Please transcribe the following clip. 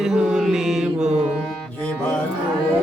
হুলিব।